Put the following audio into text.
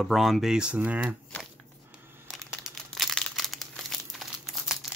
LeBron base in there.